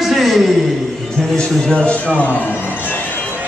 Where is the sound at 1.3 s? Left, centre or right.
Centre.